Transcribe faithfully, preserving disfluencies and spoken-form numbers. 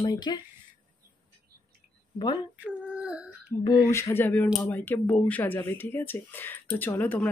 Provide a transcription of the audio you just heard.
মামাইকে বল, বউ সাজাবে, ওর মামাইকে বউ সাজাবে, ঠিক আছে? তো চলো তোমরা।